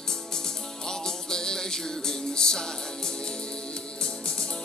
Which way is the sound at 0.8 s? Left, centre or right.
Centre.